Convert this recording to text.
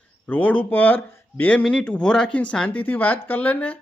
Road ઉપર 2 minute ઊભો રાખીને શાંતિથી વાત કરી લે ને.